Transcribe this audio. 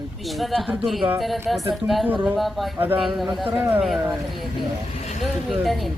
ವಿಶ್ವದ ಅತಿ ಎತ್ತರದ ಚಿತ್ರದುರ್ಗ ಮತ್ತು ಸರ್ದಾರ್ ತುಮಕೂರು, ವಲ್ಲಭಭಾಯ್ ಪಟೇಲ್ ರವರ ಅದಾದ ನಂತರ. ಪ್ರತಿಮೆಯ ಮಾದರಿಯಲ್ಲಿ 200 ಮೀಟರ್.